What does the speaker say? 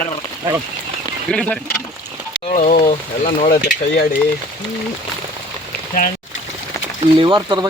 ಎಲ್ಲ ನೋಡೈತೆ ಕೈಯಾಡಿ. ಲಿವರ್ ತರ್ಬೇಕು.